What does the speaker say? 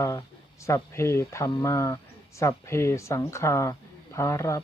Sabbe dhammā, sabbe saṅghā,